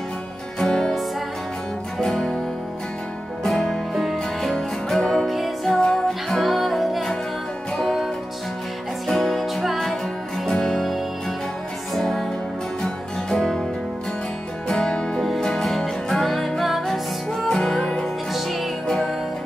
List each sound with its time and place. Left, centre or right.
0.6 s music: centre
2.0 s music: centre
3.4 s music: centre
5.8 s music: centre
6.2 s music: centre
9.0 s music: centre
14.7 s music: centre
15.1 s music: centre
18.3 s music: centre